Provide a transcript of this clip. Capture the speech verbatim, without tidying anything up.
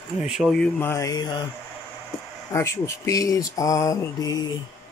I'm gonna show you my uh, actual speeds on the.